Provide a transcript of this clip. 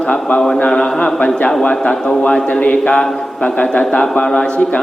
Saṅghappavāṇarahā pañca vā tato vā atirekā pakatattā pārājikaṃ